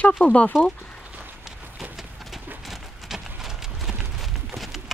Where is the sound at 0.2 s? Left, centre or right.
Left.